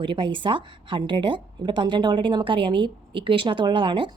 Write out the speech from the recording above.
1 പൈസ, 100, ഇവിടെ 12 ഓൾറെഡി നമുക്കറിയാം, ഈ ഇക്വേഷനകത്തുള്ളതാണ്.